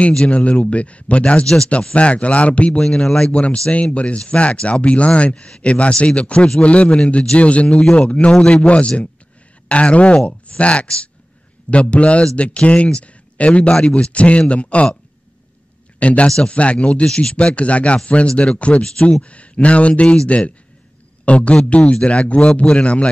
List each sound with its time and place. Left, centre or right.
0.1 s speech: left
2.8 s speech: centre
16.0 s speech: left